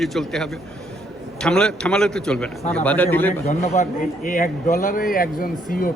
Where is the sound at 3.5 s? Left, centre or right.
Left.